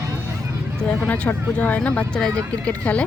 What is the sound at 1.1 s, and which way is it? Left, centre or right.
Speech, centre.